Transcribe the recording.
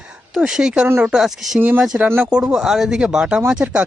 তো সেই কারণে ওটা আজকে শিঙি মাছ রান্না করব। আর এদিকে বাটা মাছের।